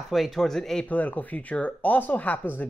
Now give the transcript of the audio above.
Pathway towards an apolitical future also happens to